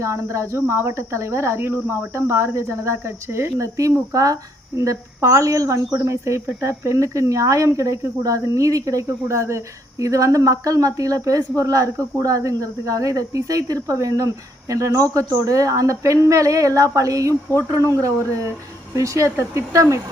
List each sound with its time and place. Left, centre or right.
0.0 s speech: right
17.5 s speech: left
17.9 s speech: right